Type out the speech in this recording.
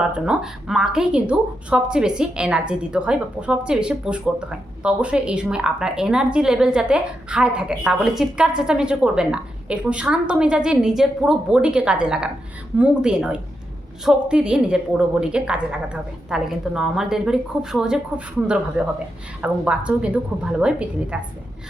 জন্য মাকেই কিন্তু সবচেয়ে বেশি এনার্জি দিতে হয় বা সবচেয়ে বেশি পুশ করতে হয়। তো অবশ্যই এই সময় আপনার এনার্জি লেভেল যাতে হাই থাকে, তা বলে চিৎকার চেঁচামেচি করবেন না। এরকম শান্ত মেজাজে নিজের পুরো বডিকে কাজে লাগান, মুখ দিয়ে নয়, শক্তি দিয়ে নিজের পুরো বডিকে কাজে লাগাতে হবে। তাহলে কিন্তু নর্মাল ডেলিভারি খুব সহজে খুব সুন্দরভাবে হবে এবং বাচ্চাও কিন্তু খুব ভালোভাবে পৃথিবীতে আসবে।